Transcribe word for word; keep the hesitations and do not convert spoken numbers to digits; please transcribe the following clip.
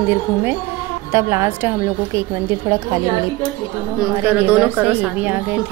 मंदिर घूमे, तब लास्ट हम लोगों के एक मंदिर थोड़ा खाली मिली। ये दोनों हमारे करो, दोनों करो साथ ये भी आ गए थे।